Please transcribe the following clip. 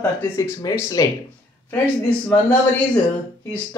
36 minutes late. Friends, this 1 hour is he